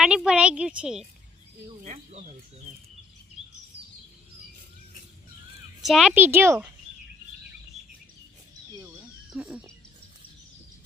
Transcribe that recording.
પાણી ભરાઈ ગયું છે. એવું હે? ચા પીધો. એવું હે?